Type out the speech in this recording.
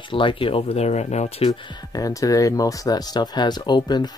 Like it over there right now too. And today most of that stuff has opened.